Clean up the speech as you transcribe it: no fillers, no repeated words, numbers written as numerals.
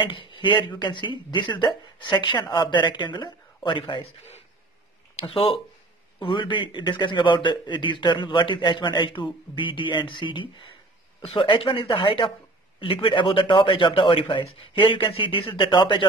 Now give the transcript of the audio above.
And here you can see this is the section of the rectangular orifice. So we will be discussing about these terms, what is H1, H2, BD and CD. So H1 is the height of liquid above the top edge of the orifice. Here you can see this is the top edge of